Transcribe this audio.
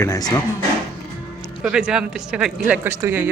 Nice, no? Powiedziałam teściowej, ile kosztuje.